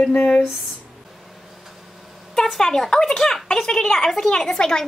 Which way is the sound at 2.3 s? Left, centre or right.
Centre.